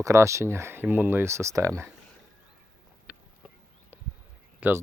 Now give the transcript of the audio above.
Покращення імунної системи. Для